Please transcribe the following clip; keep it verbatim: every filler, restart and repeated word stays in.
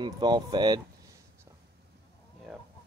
All fed. So, yeah.